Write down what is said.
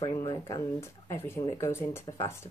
Framework and everything that goes into the festival.